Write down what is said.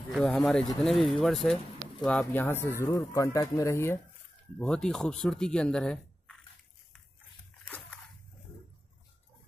तो हमारे जितने भी व्यूवर्स हैं तो आप यहाँ से ज़रूर कांटेक्ट में रहिए, बहुत ही खूबसूरती के अंदर है।